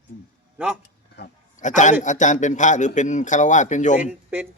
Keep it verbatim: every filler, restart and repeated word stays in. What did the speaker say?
เนาะ ครับ อาจารย์อาจารย์เป็นพระหรือเป็นฆราวาสเป็นโยม เป็นเป็น